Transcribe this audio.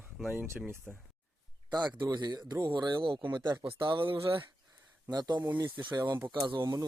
На інше місце. Так, друзі, другу роїловку ми теж поставили вже. На тому місці, що я вам показував минулого.